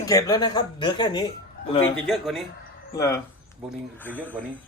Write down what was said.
เก็บแล้วนะครับเหลือแค่นี้ปกติจะเยอะกว่านี้ เหรอ ปกติจะเยอะกว่านี้